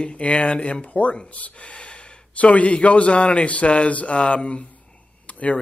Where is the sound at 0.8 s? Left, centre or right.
Left.